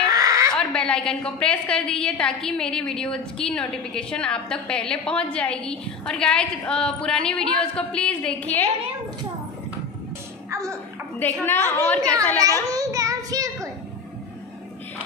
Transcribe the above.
और bell icon को press कर दीजिए ताकि मेरी वीडियोज़ की नोटिफिकेशन आप तक पहले पहुंच जाएगी। और गाइस पुरानी वीडियोज़ को प्लीज़ देखिए, देखना और कैसा लगा।